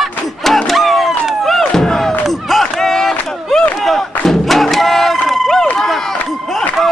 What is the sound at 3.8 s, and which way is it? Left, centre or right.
Crowd, centre.